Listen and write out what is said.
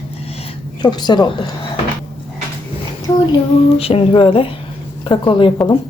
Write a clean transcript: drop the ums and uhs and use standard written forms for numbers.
Çok güzel oldu. Şimdi böyle kakaolu yapalım.